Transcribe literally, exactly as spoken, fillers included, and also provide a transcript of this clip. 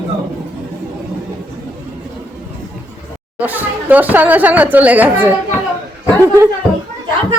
তোর- তোর সঙ্গে সঙ্গে চলে গেছে।